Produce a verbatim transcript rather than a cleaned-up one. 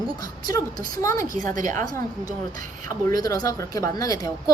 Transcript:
전국 각지로부터 수많은 기사들이 아스완 궁정으로 다 몰려들어서 그렇게 만나게 되었고.